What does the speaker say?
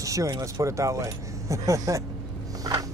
Shoeing, let's put it that way.